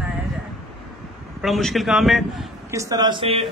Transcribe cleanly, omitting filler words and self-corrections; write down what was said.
बड़ा मुश्किल काम है। किस तरह से।